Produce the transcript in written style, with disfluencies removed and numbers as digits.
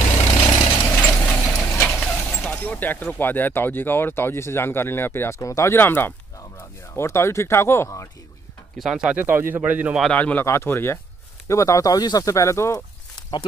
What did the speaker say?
साथियों ट्रैक्टर रुकवा दिया है ताऊ जी का और ताऊ जी से जानकारी लेने का प्रयास करूँगा। ताऊ जी राम राम। राम राम जी, राम। और ताऊ जी ठीक ठाक हो? हाँ ठीक हो। किसान साथियों ताऊ जी से बड़े दिनों बाद आज मुलाकात हो रही है। ये बताओ ताऊ जी, सबसे पहले तो अपना